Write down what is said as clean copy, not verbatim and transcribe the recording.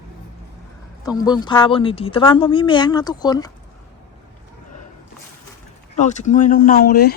ต้องเบิ่งพาเบิ่งดีๆแต่ว่ามันบ่มีแมงนะทุกคน นอกจากหน่วยเน่าๆเลย